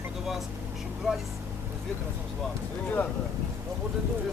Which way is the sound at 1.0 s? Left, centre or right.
Centre.